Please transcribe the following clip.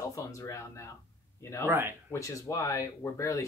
Cell phones around now, you know? Right. Which is why we're barely